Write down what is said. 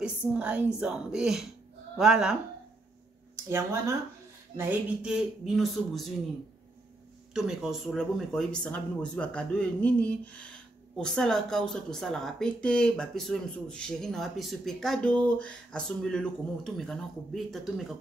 Pesi ngai Nzambe. Voilà, yango wana nayebi te bino so bozwi nini. Tomeka kosolola, bomeka koyebisanga bino bozwi bacadeau oyo nini osalaka osa tosalaka mpe te. Bapesi oyo mosusu, chéri na yo apesi yo mpe cadeau, asombeli eloko moko. Tomeka na kobeta, tomeka.